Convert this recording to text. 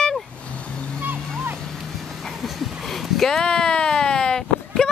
Good. Come